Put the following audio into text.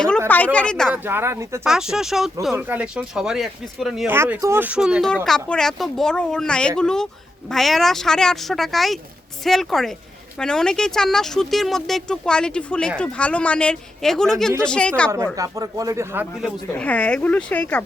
এগুলো পাইকারি দাম। যারা নিতে চাচ্ছেন 570। নতুন কালেকশন সবারই এক পিস করে নিয়ে হলেও এত experience করে দেখা দরকার। সুন্দর কাপড়, এত বড় ওড়না, এগুলো ভাইয়ারা 850 টাকায় সেল করে। মানে অনেকেই চান না সুতির মধ্যে একটু কোয়ালিটি ফুল, একটু ভালো মানের, এগুলো কিন্তু আপনারা নিলে বুঝতে পারবেন, সেই কাপড়। কাপড়ের কোয়ালিটি হাত দিলে বুঝতে পারবেন। হ্যাঁ, এগুলো সেই কাপড়।